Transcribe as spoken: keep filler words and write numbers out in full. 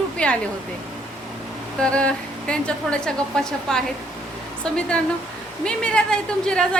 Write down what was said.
रुपये आले होते. तर अ, त्यांच्या थोड्याशा गप्पा शप्पा आहेत. सो मित्रांनो, मी मीराताई तुमची रजा.